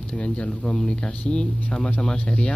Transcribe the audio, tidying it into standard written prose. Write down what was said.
Dengan jalur komunikasi sama-sama serial.